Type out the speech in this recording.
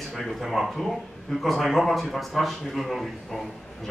Swojego tematu, tylko zajmować się tak strasznie dużą liczbą.